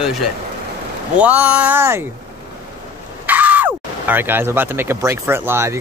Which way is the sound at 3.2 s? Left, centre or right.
Centre.